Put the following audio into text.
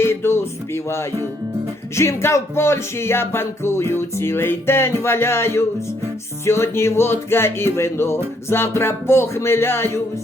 Іду, співаю. Жінка в Польщі, я банкую, цілий день валяюсь. Сьогодні водка і вино, завтра похмеляюсь.